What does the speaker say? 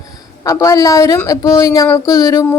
അപ്പോൾ എല്ലാവരും ഇപ്പോൾ ഞങ്ങൾക്ക് ഇതൊരു